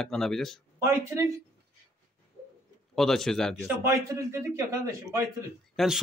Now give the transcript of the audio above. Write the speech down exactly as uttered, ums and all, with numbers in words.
Kaynaklanabilir. Baytril. O da çözer diyorsun. İşte Baytril dedik ya kardeşim, Baytril. Yani.